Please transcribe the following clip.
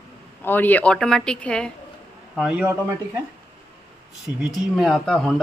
और ये ऑटोमेटिक है? हाँ, ये ऑटोमेटिक है, CVT में आता है होंडा।